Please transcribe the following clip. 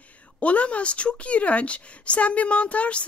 Olamaz, çok iğrenç. Sen bir mantarsın.